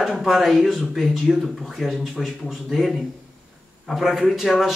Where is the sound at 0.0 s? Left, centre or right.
Centre.